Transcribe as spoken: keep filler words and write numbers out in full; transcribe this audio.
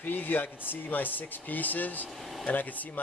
Preview, I can see my six pieces, and I can see my